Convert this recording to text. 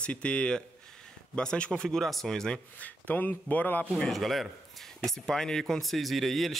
Ter bastante configurações, né? Então, bora lá pro vídeo, galera. Esse Pioneer, quando vocês virem aí, ele